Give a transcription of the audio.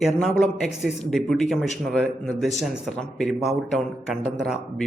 Ernakulam excise deputy കമ്മീഷണറുടെ നിർദ്ദേശാനുസരണം Perumbavoor town Kandanthara.